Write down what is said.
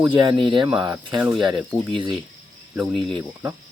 ပိုကျန်နေထဲမှာဖြန်းလို့ရတဲ့ပိုးပြေးဆေးလုပ်နည်းလေးပေါ့နော်။